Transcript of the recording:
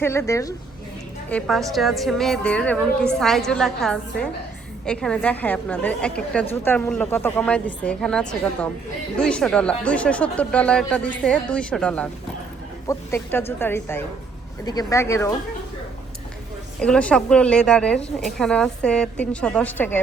ছেলেদের, এই পাশটা আছে মেয়েদের, এবং কি সাইজও লেখা আছে। এখানে দেখায় আপনাদের এক একটা জুতার মূল্য কত কমায় দিছে। এখানে আছে কত, $200, $270টা দিছে $200, প্রত্যেকটা জুতারই তাই। এদিকে ব্যাগেরও, এগুলো সবগুলো লেদারের। এখানে আছে 310 টাকা।